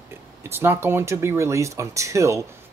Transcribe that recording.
It's not going to be released until